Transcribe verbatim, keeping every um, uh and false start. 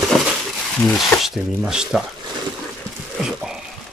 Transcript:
入手してみました。よいしょ。